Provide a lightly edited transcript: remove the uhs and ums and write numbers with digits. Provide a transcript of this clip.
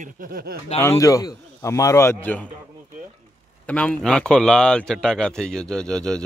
આમ જો, અમારો હાથ જો. તમે આમ આખો લાલ ચટાકા થઈ ગયો. જો જો જો.